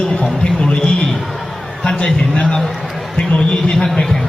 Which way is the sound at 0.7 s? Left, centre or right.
Left.